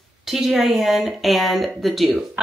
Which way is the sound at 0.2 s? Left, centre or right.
Centre.